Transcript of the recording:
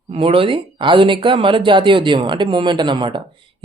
మూడోది ఆధునిక మరియు జాతీయోద్యమం అంటే మూమెంట్ అన్నమాట.